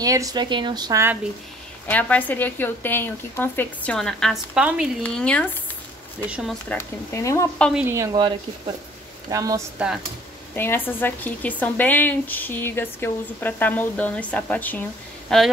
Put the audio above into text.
Pinheiros, pra quem não sabe, é a parceria que eu tenho que confecciona as palmilhinhas. Deixa eu mostrar aqui, não tem nenhuma palmilhinha agora aqui pra mostrar. Tenho essas aqui que são bem antigas, que eu uso pra tá moldando os sapatinhos. Elas